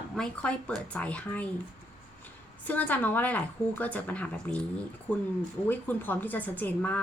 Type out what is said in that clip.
ไม่ค่อยเปิดใจให้ ซึ่งอาจารย์มองว่าหลาย ๆ คู่ก็เจอปัญหาแบบนี้ คุณอุ้ยคุณพร้อมที่จะชัดเจนมาก